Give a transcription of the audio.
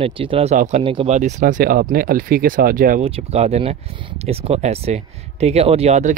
अच्छी तरह साफ़ करने के बाद इस तरह से आपने अल्फ़ी के साथ जो है वो चिपका देना है इसको ऐसे, ठीक है। और याद रखिए।